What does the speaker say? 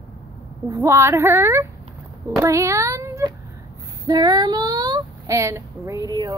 Water, land, thermal, and radio.